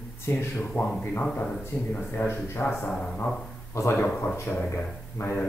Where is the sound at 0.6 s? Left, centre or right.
Left.